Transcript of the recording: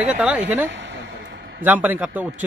তারা এখানে জাম্পারিং কাটতে উঠছে।